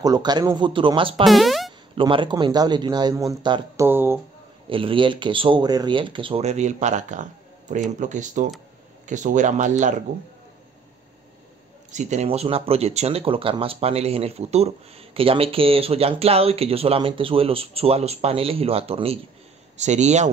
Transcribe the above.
Colocar en un futuro más paneles, lo más recomendable es de una vez montar todo el riel, que sobre riel para acá. Por ejemplo, que esto fuera más largo. Si tenemos una proyección de colocar más paneles en el futuro, que ya me quede eso ya anclado y que yo solamente suba los paneles y los atornille. Sería